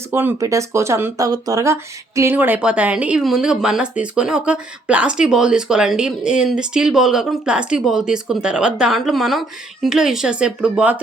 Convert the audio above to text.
పెట్టేసుకోవచ్చు. అంత త్వరగా క్లీన్ కూడా అయిపోతాయండి. ఇవి ముందుగా బర్నర్స్ తీసుకొని ఒక ప్లాస్టిక్ బౌల్ తీసుకోవాలండి. స్టీల్ బౌల్ కాకుండా ప్లాస్టిక్ బౌల్ తీసుకున్న తర్వాత దాంట్లో మనం ఇంట్లో యూజ్ చేసే ఇప్పుడు బాత్రూమ్.